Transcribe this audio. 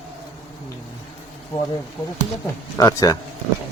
পরে করেছিল তো। আচ্ছা।